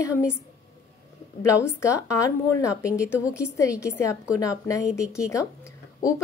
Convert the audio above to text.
हम इस ब्लाउज़ का आर्म होल नापेंगे तो वो किस तरीके से आपको नापना है देखिएगा। ऊपर।